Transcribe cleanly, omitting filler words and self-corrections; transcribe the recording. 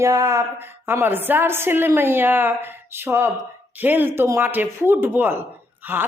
আমার যার ছেলে মাইয়া সব খেলতো মাঠে ফুটবল। হাত।